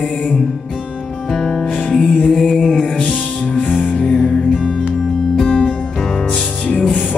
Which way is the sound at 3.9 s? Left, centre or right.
Centre.